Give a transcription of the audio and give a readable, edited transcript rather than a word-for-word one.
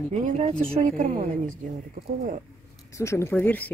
Мне не нравится, что они карманы не сделали. Какого... Слушай, ну проверь все.